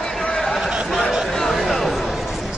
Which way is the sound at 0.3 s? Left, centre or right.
Centre.